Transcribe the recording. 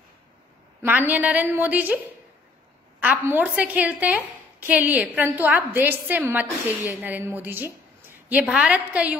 माननीय नरेंद्र मोदी जी, आप मोड़ से खेलते हैं, खेलिए, परंतु आप देश से मत खेलिए। नरेंद्र मोदी जी, ये भारत का युवा।